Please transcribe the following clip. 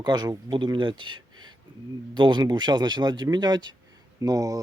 Покажу, буду менять. Должен був сейчас начинать менять, но.